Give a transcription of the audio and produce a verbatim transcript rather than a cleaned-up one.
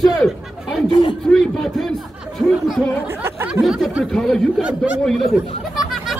Sir, undo three buttons, two boutons, lift up your collar. You guys don't worry, you let it.